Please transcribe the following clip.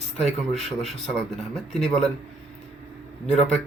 স্থায়ী কমিটির সদস্য সালাউদ্দিন আহমেদ। তিনি বলেন, নিরপেক্ষ।